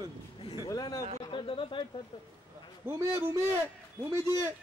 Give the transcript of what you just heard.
बोला ना दादा, साइड साइड। भूमि भूमि भूमि जी।